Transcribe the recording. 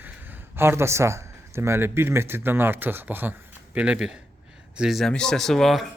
Hardasa deməli 1 metrdən artıq, baxın, belə bir zirzəmi hissəsi var.